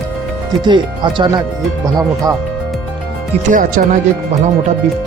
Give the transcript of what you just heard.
तिथे अचानक एक भला मोठा बिबट्या.